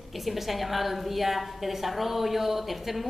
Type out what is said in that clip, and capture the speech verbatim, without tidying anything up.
Que siempre se han llamado en vía de desarrollo, tercer mundo.